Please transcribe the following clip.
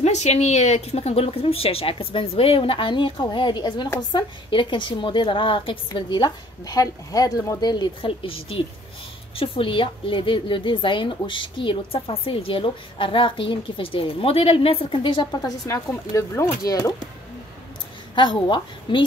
كتبانش يعني كيف ما كنقول ما كتبانش شعشعه، كتبان زويونه انيقه وهادئه زوينة، خصوصا الا كان شي موديل راقي في السبرديله بحال هذا الموديل اللي دخل جديد. شوفوا ليا le design والشكل والتفاصيل ديالو الراقيين كيفاش دايرين. الموديل البنات راه كنت déjà partagé ت معكم le blanc ديالو، ها هو.